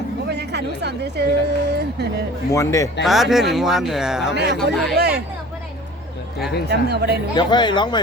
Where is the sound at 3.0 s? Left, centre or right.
Centre.